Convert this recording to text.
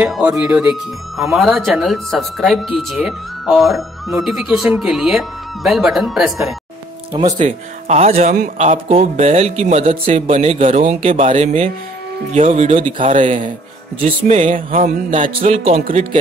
और वीडियो देखिए। हमारा चैनल सब्सक्राइब कीजिए और नोटिफिकेशन के लिए bell button press करें। नमस्ते, आज हम आपको बैल की मदद से बने घरों के बारे में यह वीडियो दिखा रहे हैं, जिसमें हम नेचुरल कंक्रीट।